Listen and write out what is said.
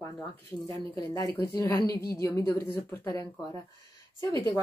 Quando anche finiranno i calendari, continueranno i video, mi dovrete sopportare ancora. Se avete